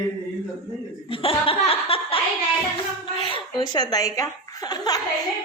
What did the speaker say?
उषाताई का?